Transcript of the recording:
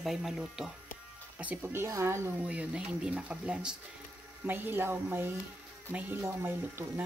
Maluto. Kasi pag ihalo mo yun na hindi naka-blanch, may hilaw, may hilaw, may luto na.